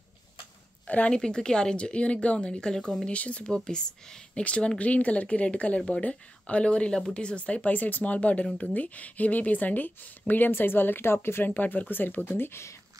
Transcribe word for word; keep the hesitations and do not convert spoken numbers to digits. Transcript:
రాణి పింక్కి ఆరెంజ్, యూనిక్గా ఉందండి colour combination, super piece. Next one green కలర్కి red colour border, all over ఇలా బుటీస్ వస్తాయి. పై side small border ఉంటుంది. హెవీ పీస్ అండి. మీడియం సైజ్ వాళ్ళకి టాప్కి ఫ్రంట్ పార్ట్ వరకు సరిపోతుంది.